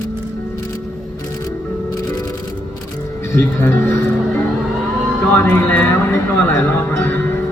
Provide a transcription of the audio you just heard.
พี่ครับ กอดอีกแล้วนี่กอดหลายรอบแล้วนะ